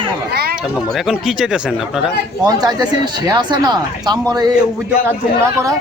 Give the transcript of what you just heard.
এখন কি চাইতেছেন আপনারা? পঞ্চায়েত সে আছে না চাম্বর এই অবৈধ কাজ না করা।